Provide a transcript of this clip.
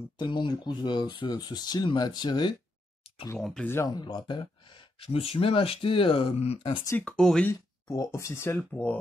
Tellement du coup ce style m'a attiré, toujours en plaisir, hein, je le rappelle. Je me suis même acheté un stick Hori officiel pour